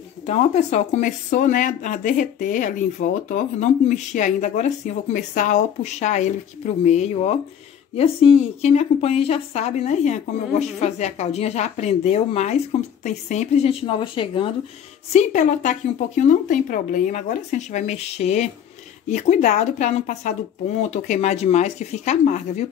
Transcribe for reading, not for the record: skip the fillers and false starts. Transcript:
Então, ó, pessoal, começou, né, a derreter ali em volta, ó. Não mexi ainda, agora sim, eu vou começar, ó, puxar ele aqui pro meio, ó. E assim, quem me acompanha já sabe, né, Rian, como eu gosto de fazer a caldinha, já aprendeu, mas como tem sempre gente nova chegando, se empelotar aqui um pouquinho não tem problema. Agora sim, a gente vai mexer. E cuidado pra não passar do ponto ou queimar demais, que fica amarga, viu?